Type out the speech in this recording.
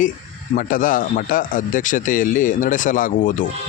ಮಠದ ಮಠ ಅಧ್ಯಕ್ಷತೆಯಲ್ಲಿ ನಡೆಸಲಾಗುವುದು.